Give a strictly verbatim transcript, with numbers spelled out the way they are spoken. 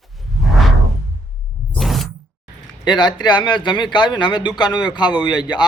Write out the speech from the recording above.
એ રાત્રે અમે જમી કાઢીને અમે દુકાનો ખાવા ઉઈ ગયા.